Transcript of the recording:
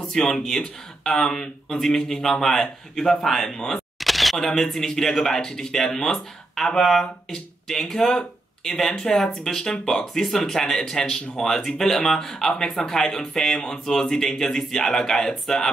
Diskussion gibt und sie mich nicht nochmal überfallen muss. Und damit sie nicht wieder gewalttätig werden muss. Aber ich denke, eventuell hat sie bestimmt Bock. Sie ist so eine kleine Attention Whore. Sie will immer Aufmerksamkeit und Fame und so. Sie denkt ja, sie ist die Allergeilste.